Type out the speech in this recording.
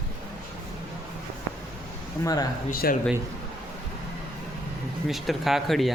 અમારા વિશાલભાઈ, મિસ્ટર ખાખડિયા.